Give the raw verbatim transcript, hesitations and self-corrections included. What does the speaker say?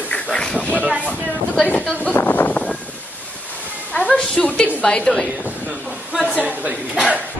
तो करी सकते उनको। I was shooting by the way.